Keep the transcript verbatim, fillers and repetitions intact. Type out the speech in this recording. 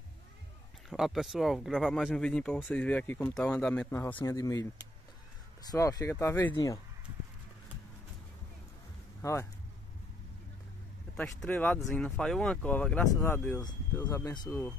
Ó, pessoal, vou gravar mais um vidinho pra vocês verem aqui como tá o andamento na rocinha de milho. Pessoal, chega tá verdinho, ó. Olha. Tá estreladozinho, não falhou uma cova, graças a Deus. Deus abençoou.